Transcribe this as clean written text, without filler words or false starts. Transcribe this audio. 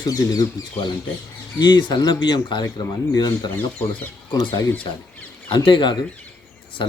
శుద్ధి నిరూపించుకోవాలంటే ఈ సన్న బియ్యం కార్యక్రమాన్ని నిరంతరంగా కొనసాగించాలి. అంతేకాదు.